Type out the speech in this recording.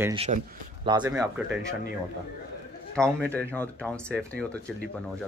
Tension लाज़िम है, आपका tension नहीं होता। टाउन में टेंशन होता, टाउन सेफ नहीं होता, चिल्लीपन हो जाता।